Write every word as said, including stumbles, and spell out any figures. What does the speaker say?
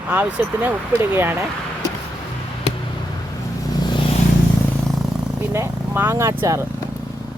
ആവശ്യത്തിന് ഉപ്പിടുകയാണ്. പിന്നെ മാങ്ങാച്ചാറ്.